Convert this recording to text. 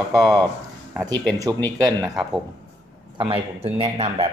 ก็ ที่เป็นชุบนิกเกิลนะครับผม ทำไมผมถึงแนะนำแบบ